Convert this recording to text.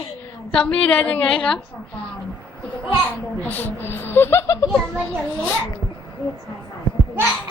ซอมบี้เดินยังไงครับ เนี่ยมันอย่างเนี้ย เรียบชายหาดพัทยา